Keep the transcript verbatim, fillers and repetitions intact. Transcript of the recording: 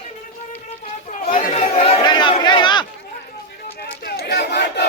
பின்னாடி வா, பின்னாடி வா.